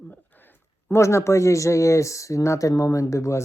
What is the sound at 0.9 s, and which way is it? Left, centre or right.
Speech, left.